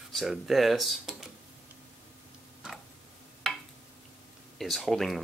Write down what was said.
So this is holding them.